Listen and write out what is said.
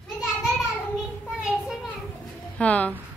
मैं ज्यादा डालूंगी तो वैसे। हाँ।